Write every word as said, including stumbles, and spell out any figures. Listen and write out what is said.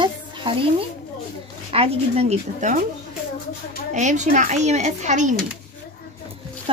حريمي عادي جدا جدا، تمام. هيمشي مع اي مقاس حريمي.